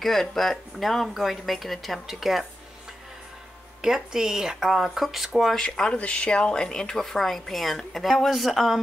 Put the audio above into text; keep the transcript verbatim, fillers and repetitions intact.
Good, but now I'm going to make an attempt to get get the uh, cooked squash out of the shell and into a frying pan. And that was um,